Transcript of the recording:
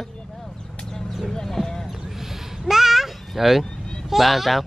Ba. Ừ. Ba sao?